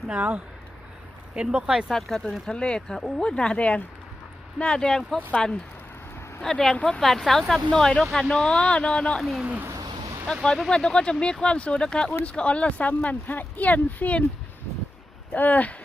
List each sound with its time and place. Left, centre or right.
0.1 s speech: centre
1.9 s speech: centre
7.0 s speech: centre
9.4 s speech: centre
10.3 s speech: centre
15.3 s speech: left